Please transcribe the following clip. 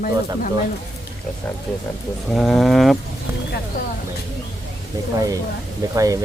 ตัวสามตัว สามตัวสามตัว ครับ ไม่ค่อย